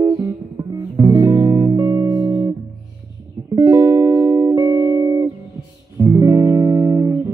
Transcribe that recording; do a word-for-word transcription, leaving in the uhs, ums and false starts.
(no speech)